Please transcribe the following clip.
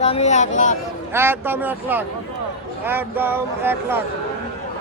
আমি 1 লাখ। একদম 1 লাখ, একদম 1 লাখ।